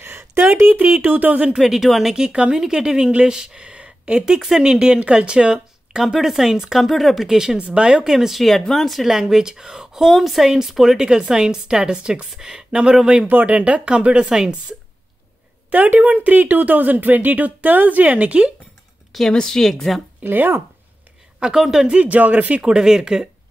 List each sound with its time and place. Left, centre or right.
0.0 s a sound: right
0.6 s speech: right
0.8 s speech: right
1.5 s a woman's voice: centre
7.3 s a woman's voice: centre
8.4 s a woman's voice: centre
11.1 s a woman's voice: centre
13.3 s speech: right
15.7 s speech: right
19.1 s a woman's voice: centre
20.2 s speech: right
21.4 s a woman's voice: centre
21.8 s speech: right